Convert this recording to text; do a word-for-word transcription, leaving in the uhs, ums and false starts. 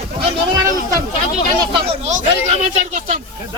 మేము మెమోరాండం ఇస్తాం, శాంతియుతంగా వస్తాం, ఏడికి రమ్మంటే ఆడికి వస్తాం.